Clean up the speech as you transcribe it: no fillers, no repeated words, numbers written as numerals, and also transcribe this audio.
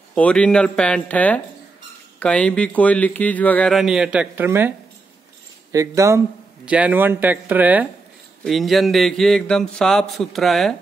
Original paint है, कहीं भी कोई लीकेज वगैरह नहीं है ट्रैक्टर में, एकदम जेन्युइन ट्रैक्टर है। इंजन देखिए एकदम साफ सुथरा है।